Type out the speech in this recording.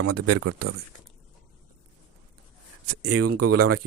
আমাদের বের করতে হবে। এই অঙ্কগুলো আমরা।